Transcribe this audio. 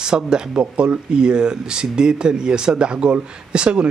383 gool isaguna.